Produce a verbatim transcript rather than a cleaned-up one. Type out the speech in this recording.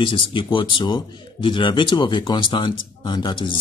This is equal to the derivative of a constant, and that is